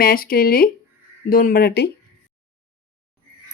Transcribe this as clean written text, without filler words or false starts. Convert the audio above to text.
Mash केलेली 2 बटाटी.